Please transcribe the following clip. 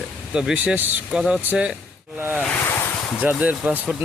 তো বিশেষ কথা হচ্ছে, যাদের পাসপোর্ট।